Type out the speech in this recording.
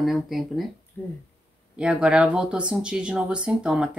Né, um tempo, né? É. E agora ela voltou a sentir de novo o sintoma.